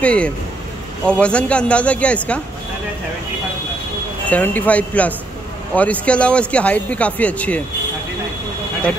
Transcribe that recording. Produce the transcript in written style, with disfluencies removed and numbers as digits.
पे ये। और वज़न का अंदाज़ा क्या है इसका? 75 प्लस। और इसके अलावा इसकी हाइट भी काफ़ी अच्छी है।